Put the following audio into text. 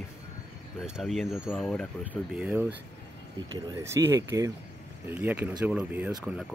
Nos está viendo a toda hora con estos videos y que nos exige que el día que no hacemos los videos con la